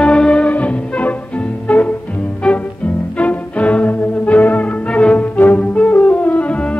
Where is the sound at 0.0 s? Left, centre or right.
Centre.